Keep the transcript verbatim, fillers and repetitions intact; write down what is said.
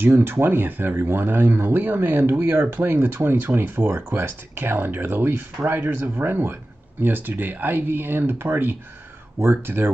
June twentieth, everyone. I'm Liam, and we are playing the twenty twenty-four Quest Calendar, the Leaf Riders of Wrenwood. Yesterday, Ivy and the party worked their